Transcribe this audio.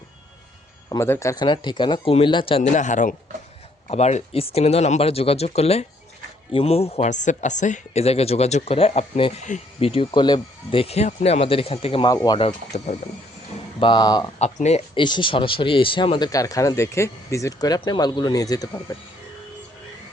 আমাদের কারখানার ঠিকানা কুমিল্লা চান্দিনা হারং। আবার স্ক্রিনে দেওয়া নাম্বারে যোগাযোগ করলে ইমো হোয়াটসঅ্যাপ আছে, এ জায়গায় যোগাযোগ করে আপনি ভিডিও কলে দেখে আপনি আমাদের এখান থেকে মাল অর্ডার করতে পারবেন, বা আপনি এসে সরাসরি এসে আমাদের কারখানা দেখে ভিজিট করে আপনি মালগুলো নিয়ে যেতে পারবেন।